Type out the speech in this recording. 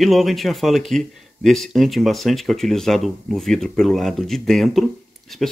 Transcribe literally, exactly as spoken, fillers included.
E logo a gente já fala aqui desse anti-embaçante que é utilizado no vidro pelo lado de dentro,